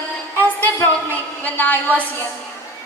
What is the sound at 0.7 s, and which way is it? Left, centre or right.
A woman's voice, left.